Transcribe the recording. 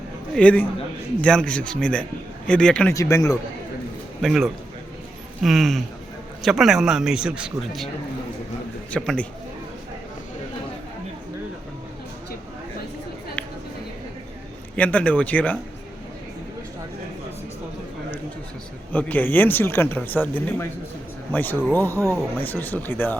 ఏది? జానకి సిల్క్స్ మీదే. ఇది ఎక్కడి నుంచి? బెంగళూరు. బెంగళూరు. చెప్పండి ఏమన్నా మీ సిల్క్స్ గురించి చెప్పండి. ఎంతండి ఒక చీర? ఓకే, ఏం సిల్క్ అంటారు సార్ దీన్ని? మైసూర్. ఓహో, మైసూర్ సిల్క్ ఇదా?